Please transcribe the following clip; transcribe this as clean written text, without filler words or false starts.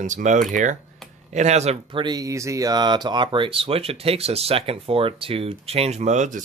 Mode here. It has a pretty easy to operate switch. It takes a second for it to change modes.